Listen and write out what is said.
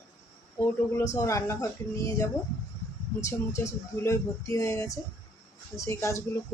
কৌটোগুলো সব রান্নাঘরকে নিয়ে যাব, মুছে মুছে সব ধুলোয় ভর্তি হয়ে গেছে, তো সেই কাজগুলো।